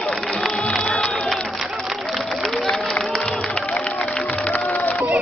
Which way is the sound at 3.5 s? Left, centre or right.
Left.